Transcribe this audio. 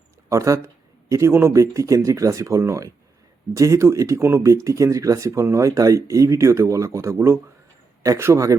অর্থাৎ এটি কোনো ব্যক্তিকেন্দ্রিক রাশিফল নয়। যেহেতু এটি কোনো ব্যক্তিকেন্দ্রিক রাশিফল নয়, তাই এই ভিডিওতে বলা কথাগুলো 100 ভাগের।